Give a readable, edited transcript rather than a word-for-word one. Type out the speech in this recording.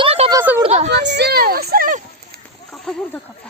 Kafası burada. Kafa burada kafa.